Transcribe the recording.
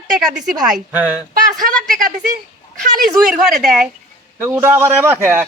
টাকা দিছি ভাই। হ্যাঁ। 5000 টাকা দিছি, খালি জুইয়ের ঘরে দেয়। তো ওটা আবার এবার খে।